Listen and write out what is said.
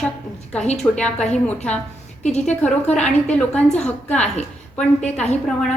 काही छोट्या, काही मोठ्या, की जिथे खरोखर आणि ते लोकांचा हक्क आहे, पण ते काही प्रमाणात.